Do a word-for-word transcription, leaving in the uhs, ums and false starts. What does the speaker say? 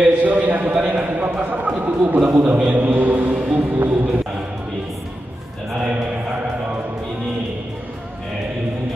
Suami aku tadi nak papa sama itu buku nak udah itu buku ini. Dan ada yang mengatakan bahwa buku ini eh, ilmunya.